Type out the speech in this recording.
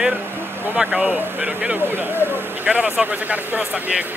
Ver cómo acabó, pero qué locura. Y qué habrá pasado con ese Carcross también.